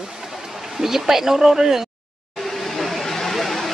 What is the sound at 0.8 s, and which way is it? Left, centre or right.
Speech, centre.